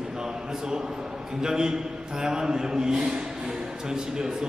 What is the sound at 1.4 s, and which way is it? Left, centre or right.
A man's voice, centre.